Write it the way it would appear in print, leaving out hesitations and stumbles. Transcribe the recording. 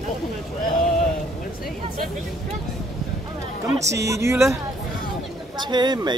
咁至於呢，車尾。